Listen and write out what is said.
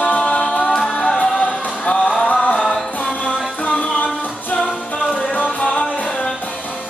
Ah, come on, come on, jump a little higher.